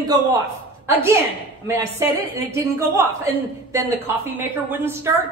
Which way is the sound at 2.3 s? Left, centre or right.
Centre.